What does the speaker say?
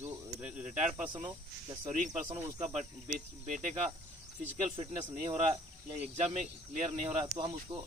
जो retired person हो या सर्विंग पर्सन हो, उसका बेटे का फिजिकल फिटनेस नहीं हो रहा या एग्जाम में क्लियर नहीं हो रहा, तो हम उसको।